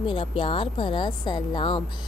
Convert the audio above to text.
मेरा प्यार भरा सलाम।